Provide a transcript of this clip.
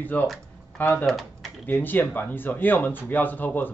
之后，它的连线反应是什么？因为我们主要是透过什么？